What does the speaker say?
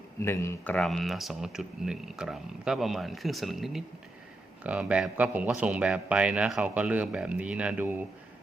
1 กรัมนะ 2.1 กรัม ก็ประมาณครึ่งสลึงนิดๆ ก็แบบก็ผมก็ส่งแบบไปนะ เขาก็เลือกแบบนี้นะดู